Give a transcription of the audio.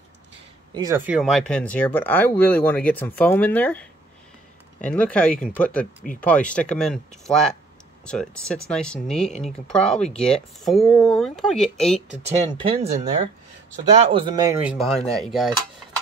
These are a few of my pins here, but I really want to get some foam in there. And look how you can put the, you probably stick them in flat so it sits nice and neat, and you can probably get four, you can probably get 8 to 10 pins in there. So that was the main reason behind that, you guys.